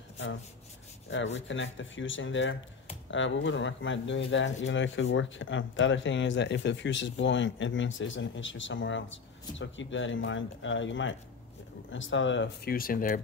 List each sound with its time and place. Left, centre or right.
1.1 s speech: left